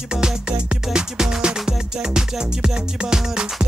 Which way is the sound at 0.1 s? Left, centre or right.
Centre.